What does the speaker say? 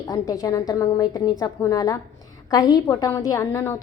आणि त्याच्यानंतर मग मैत्रिणीचा फोन आला. काही पोटामध्ये अन्न नव्हतं.